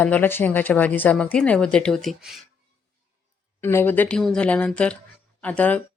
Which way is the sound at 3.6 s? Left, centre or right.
Centre.